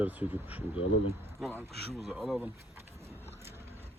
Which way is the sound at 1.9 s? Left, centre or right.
Centre.